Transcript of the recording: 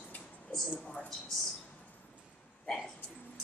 is an artist. Thank you.